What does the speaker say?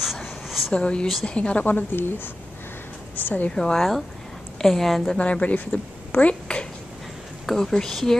So I usually hang out at one of these, study for a while, and then when I'm ready for the break, go over here.